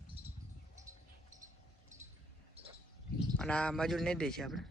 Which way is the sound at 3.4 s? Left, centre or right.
Centre.